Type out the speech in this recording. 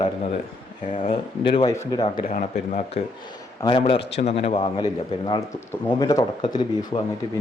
ഉണ്ടായിരുന്നത്. എന്റെ ഒരു വൈഫിന്റെ ഒരു ആഗ്രഹമാണ് പെരുന്നാൾക്ക്. അങ്ങനെ നമ്മൾ ഇറച്ചിയൊന്നും അങ്ങനെ വാങ്ങലില്ല. പെരുന്നാൾ നോമ്പിന്റെ തുടക്കത്തിൽ ബീഫ് വാങ്ങിയിട്ട്.